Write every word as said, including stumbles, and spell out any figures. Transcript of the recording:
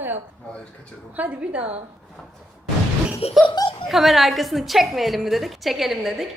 Yap. Hayır, kaçırdım. Hadi bir daha. Kamera arkasını çekmeyelim mi dedik? Çekelim dedik.